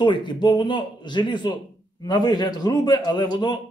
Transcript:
Стойки, бо воно желізо на вигляд грубе, але воно.